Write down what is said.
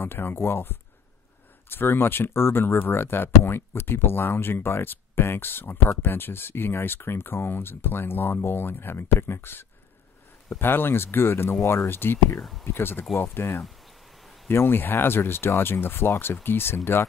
Downtown Guelph. It's very much an urban river at that point, with people lounging by its banks on park benches, eating ice cream cones and playing lawn bowling and having picnics. The paddling is good and the water is deep here because of the Guelph Dam. The only hazard is dodging the flocks of geese and ducks.